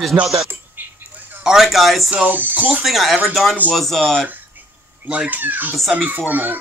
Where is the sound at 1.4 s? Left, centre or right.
Centre.